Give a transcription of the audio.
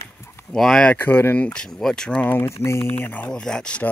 Why I couldn't, and what's wrong with me, and all of that stuff.